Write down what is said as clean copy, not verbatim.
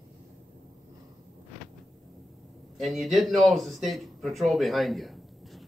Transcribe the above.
And you didn't know it was the state patrol behind you.